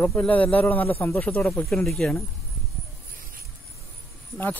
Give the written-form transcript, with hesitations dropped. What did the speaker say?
കുഴപ്പമില്ലാതെ എല്ലാവരും നല്ല സന്തോഷത്തോടെ പൊയ്ക്കൊണ്ടിരിക്കുകയാണ്.